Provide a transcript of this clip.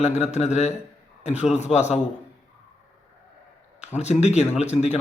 ലംഘനത്തിനെതിരെ insurance പാസ്സാവുമോ? നിങ്ങൾ ചിന്തിക്കുക, നിങ്ങൾ ചിന്തിക്കണം.